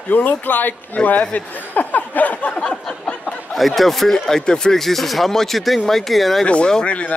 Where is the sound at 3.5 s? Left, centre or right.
Centre.